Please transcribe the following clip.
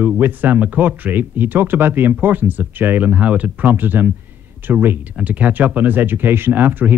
With Sam McAughtry, he talked about the importance of jail and how it had prompted him to read and to catch up on his education after he